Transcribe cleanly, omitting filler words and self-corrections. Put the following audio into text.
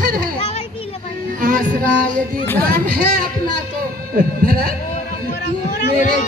है। आसरा यदि राम है अपना तो भरत, तू मेरे।